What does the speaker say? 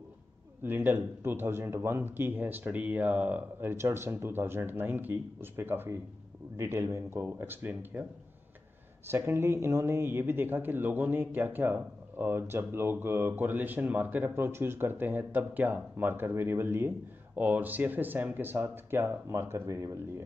Lindell 2001 की है study या रिचर्डसन 2009 की, उस पर काफ़ी डिटेल में इनको एक्सप्लेन किया। सेकेंडली इन्होंने ये भी देखा कि लोगों ने क्या क्या, जब लोग correlation marker approach use करते हैं तब क्या मार्कर वेरिएबल लिए और CFA SAM के साथ क्या मार्कर वेरिएबल लिए।